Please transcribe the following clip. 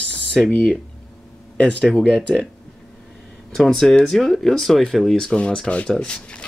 Recibí este juguete. Entonces, yo soy feliz con las cartas.